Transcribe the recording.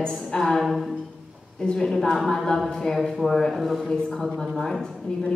Is written about my love affair for a little place called Montmartre. Anybody